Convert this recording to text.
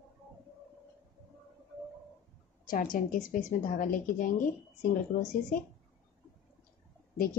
4 चैन के स्पेस में धागा लेके जाएंगे सिंगल क्रोशिया से। देखिए।